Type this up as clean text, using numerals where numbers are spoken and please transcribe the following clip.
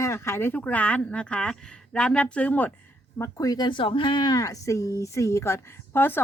ขายได้ทุกร้านนะคะ ร้านรับซื้อหมดมาคุยกัน2544ก่อนพศ.